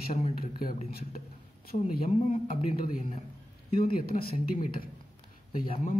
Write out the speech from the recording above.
Measurement இருக்குது அப்படின்னு சொல்லிட்டு. ஸோ இந்த எம்எம் அப்படின்றது என்ன? இது வந்து எத்தனை சென்டிமீட்டர்? இந்த எம்எம்.